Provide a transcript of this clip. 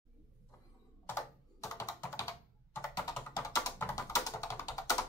(no speech)